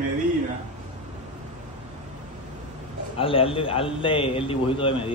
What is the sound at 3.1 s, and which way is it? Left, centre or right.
A man's voice, centre.